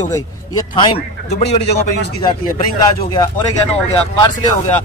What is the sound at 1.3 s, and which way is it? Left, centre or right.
Speech, left.